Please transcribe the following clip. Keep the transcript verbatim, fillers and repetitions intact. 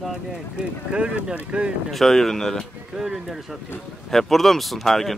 Nane, köy, köy ürünleri, köy ürünleri. Köy ürünleri. Köy ürünleri satıyoruz. Hep burada mısın her gün?